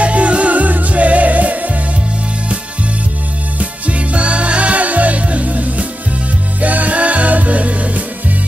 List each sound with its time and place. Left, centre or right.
0.0 s music: right
3.5 s music: right